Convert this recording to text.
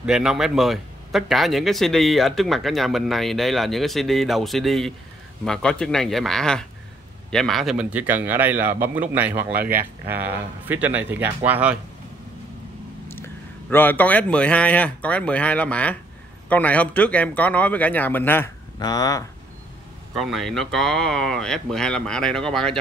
Denon S10. Tất cả những cái CD ở trước mặt cả nhà mình này, đây là những cái CD đầu CD mà có chức năng giải mã ha. Giải mã thì mình chỉ cần ở đây là bấm cái nút này hoặc là gạt phía trên này thì gạt qua thôi. Rồi con S12 ha, con S12 là mã. Con này hôm trước em có nói với cả nhà mình ha. Đó. Con này nó có S12 là mã, đây nó có ba cái.